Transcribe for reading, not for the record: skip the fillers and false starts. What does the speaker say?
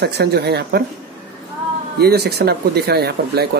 Section जो है यहाँ पर, ये जो सेक्शन आपको दिख रहा है यहाँ पर ब्लैक वाला।